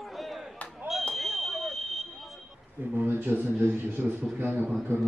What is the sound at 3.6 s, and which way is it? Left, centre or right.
A man's voice, right.